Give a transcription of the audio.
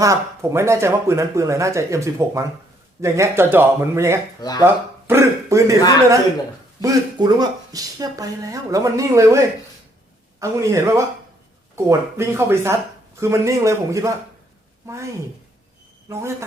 ภาพผมไม่แน่ใจว่าปืนนั้นปืนอะไรน่าจะ M16 มั้งอย่างเงี้ยจ่อๆเหมือนอย่างเงี้ยแล้วปรึ๊ดปืนดีดขึ้นเลยนะ ขึ้นอะ บืดกูนึกว่าเชี่ยไปแล้ว แล้วมันนิ่งเลยเว้ย อากุนีเห็นไหมว่า โกรธวิ่งเข้าไปซัดคือมันนิ่งเลยผมคิดว่า ไม่ น้องจะ